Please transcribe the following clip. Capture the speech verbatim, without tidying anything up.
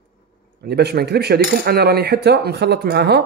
يعني باش ما نكذبش عليكم أنا راني حتى مخلط معاها.